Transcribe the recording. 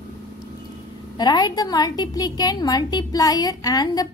Write the multiplicand, multiplier and the